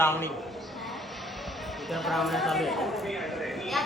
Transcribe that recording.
ब्रावणी, इकडे ब्रावण्या चालू आहे.